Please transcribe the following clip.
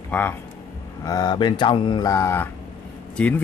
Wow. Bên trong là 9.